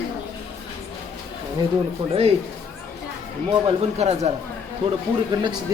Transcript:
हे दोन खोंड. मोबाईल बंद करा जरा थोडं, पुरीकडे लक्ष दे.